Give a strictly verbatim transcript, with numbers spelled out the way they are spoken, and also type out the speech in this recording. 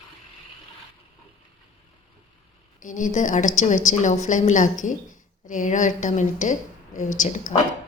ഇനി ഇത് അടച്ചു വെച്ച് ലോ ഫ്ലെയിമിലാക്കി ഒരു ഏഴോ എട്ടോ മിനിറ്റ് വേവിച്ചെടുക്കാം.